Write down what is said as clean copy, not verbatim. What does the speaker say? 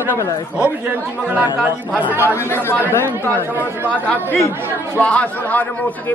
ओम जयंती मंगला काली भद्रकाली कपालिनी दुर्गा क्षमा शिवा धात्री स्वाहा स्वधा नमोस्तुते।